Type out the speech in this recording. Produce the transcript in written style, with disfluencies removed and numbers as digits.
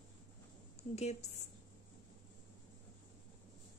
Gibbs.